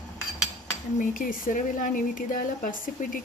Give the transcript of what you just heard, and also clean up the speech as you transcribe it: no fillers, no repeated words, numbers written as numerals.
දැන් මේකේ ඉස්සර වෙලා නිවිති දාලා පස්සේ පිටි.